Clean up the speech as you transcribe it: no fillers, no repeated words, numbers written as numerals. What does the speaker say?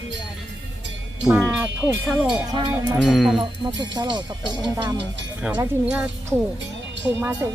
ปู่ มาถูกโฉลกใช่มาถูกโฉลกกับปู่องค์ดำ ครับ แล้วทีนี้ก็ถูกมาเสร็จ